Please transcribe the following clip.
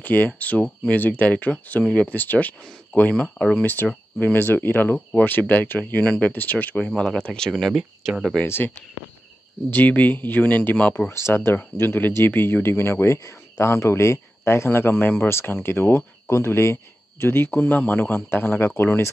K Su, Music Director, Sumi Baptist Church, Kohima, aru Mr. Vimezo Iralo, Worship Director, Union Baptist Church, Kohima laga thakishe koina bi janabole pai ase. GB Union Dimapur Sadar, juntu hoile GBUD koina koi, tahan pra hoile tai khan laga members khan ke tu kuntu hoile jodi kunba manu khan tai khan laga colonies.